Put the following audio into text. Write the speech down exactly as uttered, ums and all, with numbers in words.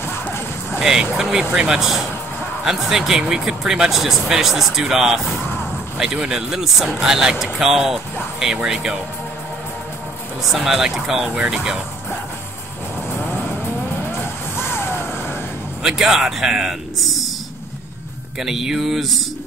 Hey, couldn't we pretty much... I'm thinking we could pretty much just finish this dude off by doing a little something I like to call... Hey, where'd he go? A little something I like to call where'd he go? The God Hands! We're gonna use